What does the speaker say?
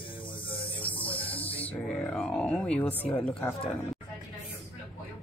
So you will see what I look after.